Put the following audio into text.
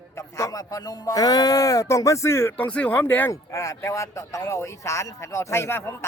ต้องถามว่าพ่อหนุ่มบ่ เออ ต้องมาซื้อ ต้องซื้อหอมแดง แต่ว่าต้องเว้าอีสาน คันเว้าไทยมาผม